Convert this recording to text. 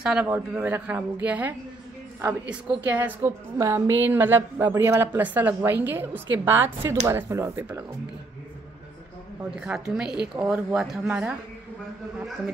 सारा वॉलपेपर मेरा ख़राब हो गया है। अब इसको क्या है, इसको मेन मतलब बढ़िया वाला प्लस्तर लगवाएंगे, उसके बाद फिर दोबारा इसमें वॉलपेपर लगाऊंगी। और दिखाती हूँ मैं, एक और हुआ था हमारा, आपको मैं।